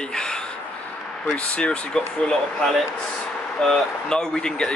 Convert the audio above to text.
We've seriously got through a lot of pallets. No, we didn't get